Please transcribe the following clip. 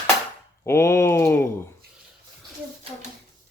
오. 이게.